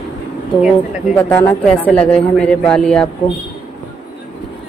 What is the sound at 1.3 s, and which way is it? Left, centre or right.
Speech, centre.